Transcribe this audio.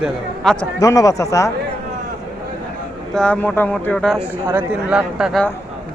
আচ্ছা, ধন্যবাদ চাচা। তা মোটামুটি ওটা 3.5 লাখ টাকা।